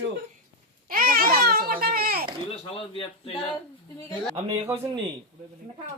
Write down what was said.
আপনি এ খাইছেন নি?